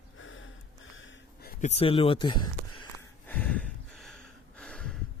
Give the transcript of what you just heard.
Підсилювати.